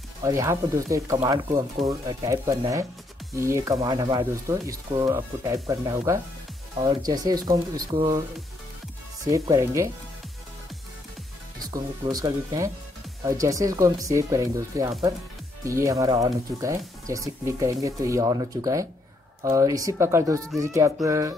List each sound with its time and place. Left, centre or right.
0.2 s speech: centre
9.3 s speech: centre
11.7 s speech: centre